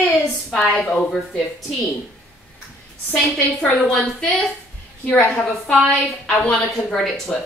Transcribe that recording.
Is 5 over 15. Same thing for the 1/5. Here I have a 5. I want to convert it to a